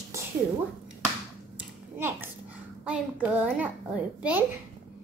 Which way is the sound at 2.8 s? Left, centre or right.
Centre.